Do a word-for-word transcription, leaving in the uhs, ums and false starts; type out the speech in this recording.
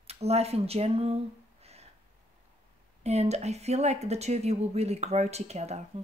life in general. And I feel like the two of you will really grow together.